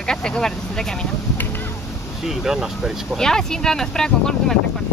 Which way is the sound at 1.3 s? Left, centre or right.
Left.